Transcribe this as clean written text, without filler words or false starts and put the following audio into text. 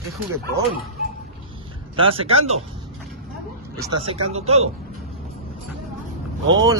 Qué juguetón. ¿Está secando? Está secando todo. Oh,